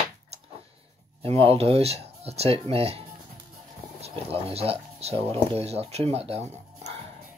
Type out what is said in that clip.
And what I'll do is I'll take my, it's a bit long is that, so what I'll do is I'll trim that down.